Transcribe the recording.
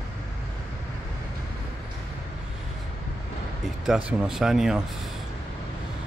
Está hace unos años.